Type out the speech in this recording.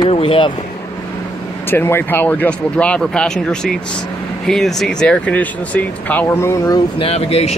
Here we have 10-way power adjustable driver, passenger seats, heated seats, air conditioned seats, power moonroof, navigation.